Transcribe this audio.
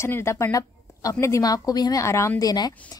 नहीं लगता पढ़ना, अपने दिमाग को भी हमें आराम देना है।